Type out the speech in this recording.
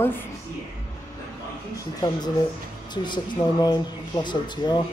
He comes in at 2699 plus OTR.